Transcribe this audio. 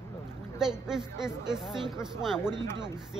It's sink or swim. What do you do?